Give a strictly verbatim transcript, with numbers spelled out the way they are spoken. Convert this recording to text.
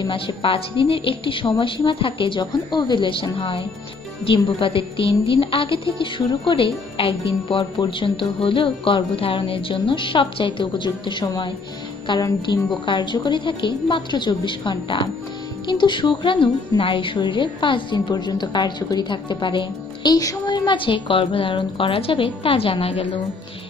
মাসে পাঁচ দিনের একটি সময়সীমা থাকে যখন ওভুলেশন হয়। ডিম্বপাতের তিন দিন আগে থেকে শুরু করে একদিন পর পর্যন্ত হলেও গর্ভধারণের জন্য সবচাইতে উপযুক্ত সময়, কারণ ডিম্ব কার্যকরী থাকে মাত্র চব্বিশ ঘন্টা, কিন্তু শুক্রাণু নারী শরীরে পাঁচ দিন পর্যন্ত কার্যকরী থাকতে পারে। এই সময়ের মাঝে গর্ভধারণ করা যাবে তা জানা গেল।